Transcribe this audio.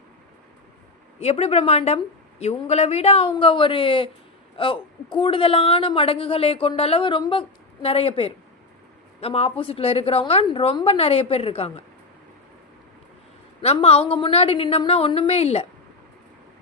எப்படி பிரம்மாண்டம்? இவங்களை விட அவங்க ஒரு கூடுதலான மடங்குகளை கொண்ட அளவு ரொம்ப நிறைய பேர், நம்ம ஆப்போசிட்ல இருக்கிறவங்க ரொம்ப நிறைய பேர் இருக்காங்க. நம்ம அவங்க முன்னாடி நின்னோம்னா ஒண்ணுமே இல்லை.